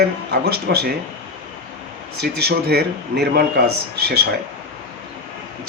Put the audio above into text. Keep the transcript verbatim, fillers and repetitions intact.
August মাসে স্মৃতিসৌধের নির্মাণ কাজ শেষ হয়।